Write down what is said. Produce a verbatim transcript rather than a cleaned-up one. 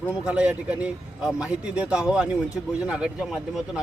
प्रमुखाला या ठिकाणी अ, माहिती देत आहोत आणि वंचित बहुजन आघाडीच्या माध्यमातून.